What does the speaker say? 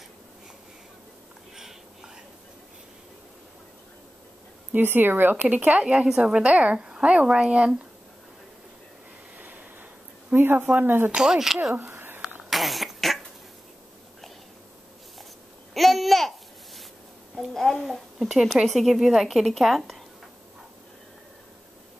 You see a real kitty cat? Yeah, he's over there. Hi, Orion. We have one as a toy, too. Did Tia Tracy give you that kitty cat?